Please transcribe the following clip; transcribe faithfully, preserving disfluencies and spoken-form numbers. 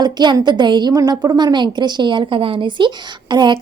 వాళ్ళకి అంత ధైర్యం ఉన్నప్పుడు మనం ఎంకరేజ్ చేయాలి కదా అనేసి రేఖ.